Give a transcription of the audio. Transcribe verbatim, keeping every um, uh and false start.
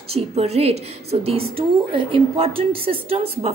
cheaper rate. So these two uh, important systems,